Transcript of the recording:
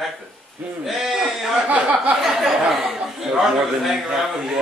Hey, Arthur! And Arthur was hanging around with me.